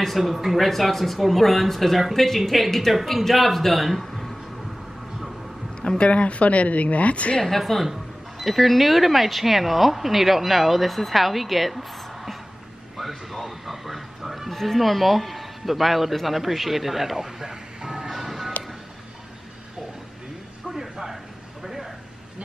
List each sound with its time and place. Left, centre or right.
0.0 s speech: centre
5.8 s speech: left
7.4 s speech: centre
12.9 s a sound: centre
17.5 s vehicle: centre
18.1 s music: centre
20.7 s a sound: centre